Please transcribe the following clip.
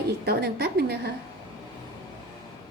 อีกโต๊ะหนึ่งแป๊บหนึ่งนะคะ